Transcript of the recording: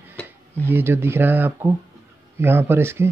ये जो दिख रहा है आपको यहाँ पर इसके।